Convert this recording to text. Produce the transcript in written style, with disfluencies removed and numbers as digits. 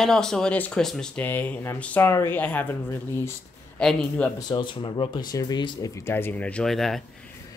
And also, it is Christmas Day, and I'm sorry I haven't released any new episodes from my roleplay series, if you guys even enjoy that.